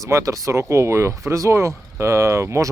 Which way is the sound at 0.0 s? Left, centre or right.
Right.